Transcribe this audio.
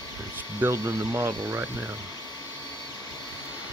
It's building the model right now.